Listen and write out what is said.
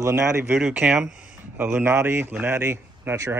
Lunati Voodoo Cam, a Lunati, not sure how